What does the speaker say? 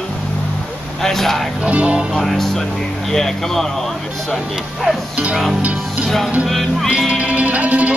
As I go home on a Sunday night. Yeah, come on home. It's Sunday. As strong as strong could be.